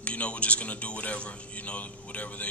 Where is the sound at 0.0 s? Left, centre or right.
Left.